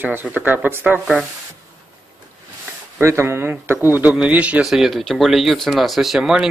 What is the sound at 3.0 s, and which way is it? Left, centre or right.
Speech, right.